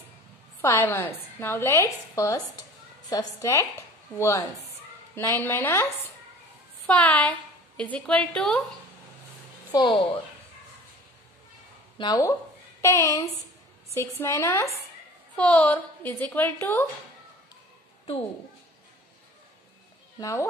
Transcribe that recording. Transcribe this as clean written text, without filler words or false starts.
5 ones. Now let's first subtract ones. 9 minus 5 is equal to 4. Now tens. 6 minus 4 is equal to 2. Now